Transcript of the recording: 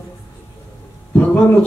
ભગવાનનો.